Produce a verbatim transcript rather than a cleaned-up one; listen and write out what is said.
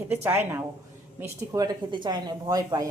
খেতে চায় না, ও মিষ্টি খুব একটা খেতে চায় না, ভয় পায়।